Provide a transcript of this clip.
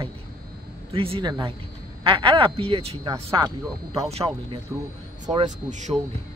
တယ် 3-0 နဲ့နိုင်တယ်။အဲ့ဒါပြီးတဲ့အချိန်ကစပြီးတော့အခုတောက်လျှောက်နေနေသူတို့ Forest ကိုရှုံးတယ်။